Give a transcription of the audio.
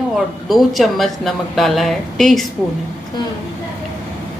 और 2 चम्मच नमक डाला है, टीस्पून है।